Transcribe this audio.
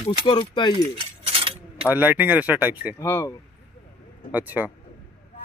उसको रुकता ही है। और lightning arrester type से। हाँ। अच्छा।